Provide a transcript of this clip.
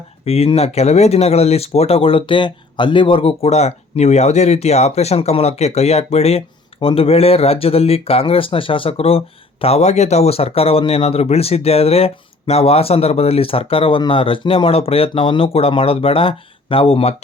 ಇನ್ನು ಕೆಲವೇ ದಿನಗಳಲ್ಲಿ ಸ್ಫೋಟಗೊಳ್ಳುತ್ತೆ. ಅಲ್ಲಿವರೆಗೂ ಕೂಡ ನೀವು ಯಾವುದೇ ರೀತಿಯ ಆಪರೇಷನ್ ಕಮಲಕ್ಕೆ ಕೈ ಹಾಕಬೇಡಿ. ಒಂದು ವೇಳೆ ರಾಜ್ಯದಲ್ಲಿ ಕಾಂಗ್ರೆಸ್ನ ಶಾಸಕರು ತಾವಾಗೇ ತಾವು ಸರ್ಕಾರವನ್ನೇನಾದರೂ ಬೀಳಿಸಿದ್ದೇ ಆದರೆ, ನಾವು ಆ ಸಂದರ್ಭದಲ್ಲಿ ಸರ್ಕಾರವನ್ನು ರಚನೆ ಮಾಡೋ ಪ್ರಯತ್ನವನ್ನು ಕೂಡ ಮಾಡೋದು ಬೇಡ. ನಾವು ಮತ್ತೆ.